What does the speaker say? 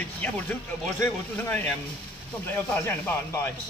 钱啊无出无洗无煮汤按呢，总知要炸啥两百两百。